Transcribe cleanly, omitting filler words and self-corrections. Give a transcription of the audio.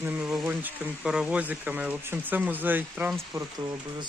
Вагончиками, паровозиками. В общем, це музей транспорту. Обов'язково.